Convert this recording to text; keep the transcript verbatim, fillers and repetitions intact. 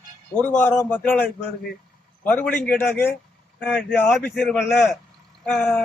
ஒரு வாரம் பத்து நாள் ஆகி போயிருது. மறுபடியும் கேட்டாங்க, ஆபீசர் வரல.